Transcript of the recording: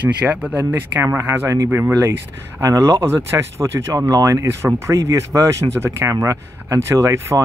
Yet, but then this camera has only been released, and a lot of the test footage online is from previous versions of the camera until they